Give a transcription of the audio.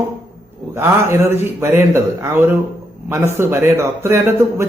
ആ എനർജി വരേണ്ടത്, ആ ഒരു മനസ്സ് വരേണ്ടത്, അത്രയും അതിനകത്ത്.